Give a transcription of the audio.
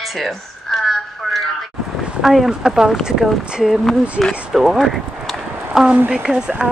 Too. I am about to go to Muji store because